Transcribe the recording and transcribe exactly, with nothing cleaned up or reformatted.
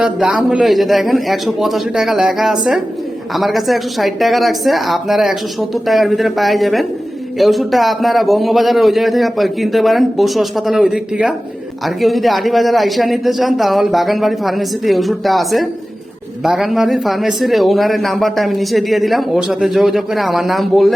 দাম হলো এই যে দেখেন একশো পঁচাশি টাকা লেখা আছে, আমার কাছে একশো ষাট টাকা রাখছে, আপনারা একশো সত্তর টাকার ভিতরে পেয়ে যাবেন। এই ওষুধটা আপনারা বঙ্গবাজারের ওই জায়গা থেকে কিনতে পারেন, পশু হাসপাতালের ওই দিক থেকে। আর কেউ যদি আটি বাজারে আইসা নিতে চান তাহলে বাগানবাড়ি ফার্মেসিতে এই ওষুধটা আছে। বাগানবাড়ির ফার্মেসির ওনারের নাম্বারটা আমি নিচে দিয়ে দিলাম, ওর সাথে যোগাযোগ করে আমার নাম বললে।